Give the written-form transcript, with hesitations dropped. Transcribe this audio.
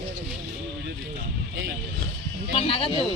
నగదు.